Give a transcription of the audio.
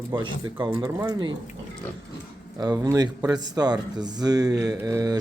Бачите, кал нормальний. В них предстарт з